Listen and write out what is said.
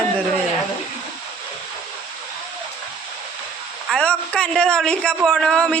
അതൊക്കെ എന്റെ തൊള്ളിക്ക പോണു.